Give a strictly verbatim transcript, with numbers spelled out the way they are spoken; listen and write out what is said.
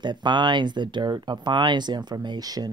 that finds the dirt or finds the information.